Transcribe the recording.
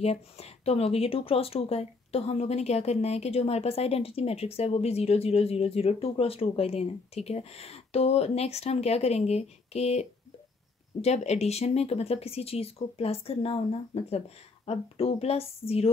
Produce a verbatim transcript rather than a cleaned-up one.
है। तो हम लोग ये to cross two का है, तो हम लोगों ने क्या करना है कि जो हमारे पास आइडेंटिटी मैट्रिक्स है वो भी zero zero zero zero two cross two का ही लेना है, ठीक है। तो नेक्स्ट हम क्या करेंगे कि जब एडिशन में मतलब किसी चीज़ को प्लस करना हो ना, मतलब अब two plus zero.